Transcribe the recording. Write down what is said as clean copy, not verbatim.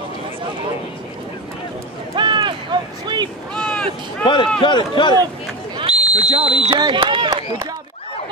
Pass! Oh, sweep! Cut it, cut it, cut it. Good job, EJ. Good job.